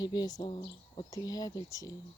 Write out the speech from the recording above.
대비해서 어떻게 해야 될지.